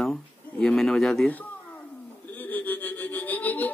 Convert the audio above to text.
ये मैंने बजा दिया।